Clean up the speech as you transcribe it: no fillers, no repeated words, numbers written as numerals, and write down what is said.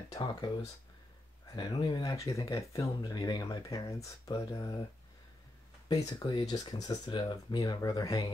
Tacos, and I don't even actually think I filmed anything at my parents', but basically it just consisted of me and my brother hanging